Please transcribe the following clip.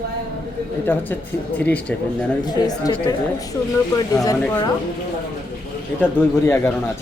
এটা হচ্ছে থ্রি স্টেপের, ন্যানোর ভিতরে থ্রি স্টেপের। খুব সুন্দর করে ডিজাইন করা। এটা 2 ভরি 11 আনা আছে।